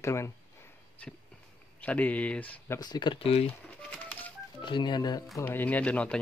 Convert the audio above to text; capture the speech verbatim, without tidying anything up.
Men. Sip. Sadis, dapat stiker cuy. Terus ini ada, oh ini ada notanya.